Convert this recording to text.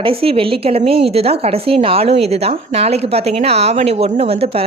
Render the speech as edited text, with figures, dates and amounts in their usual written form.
கடைசி வெள்ளிக்கிழமையும் இதுதான், கடைசி நாளும் இதுதான். நாளைக்கு பார்த்தீங்கன்னா ஆவணி 1 வந்து.